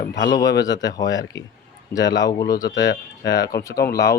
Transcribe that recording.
ভালোভাবে যাতে হয় আর কি, যে লাউগুলো যাতে কমসে কম লাউ।